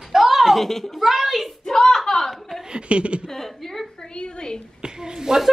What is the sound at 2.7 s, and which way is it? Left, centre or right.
Speech, right.